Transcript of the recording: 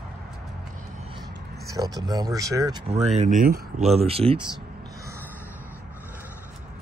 It's got the numbers here. It's brand new leather seats.